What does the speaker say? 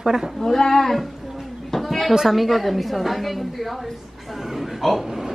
Fuera. Hola. Los amigos de mi sobrino. Oh.